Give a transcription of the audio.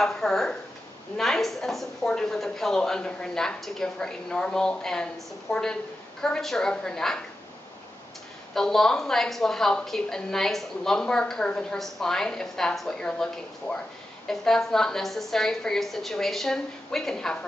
Her nice and supported with a pillow under her neck to give her a normal and supported curvature of her neck. The long legs will help keep a nice lumbar curve in her spine if that's what you're looking for. If that's not necessary for your situation, we can have her